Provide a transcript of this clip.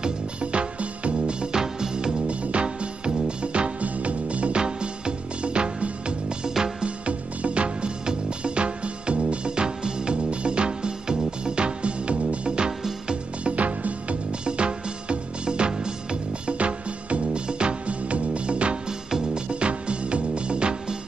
(no speech)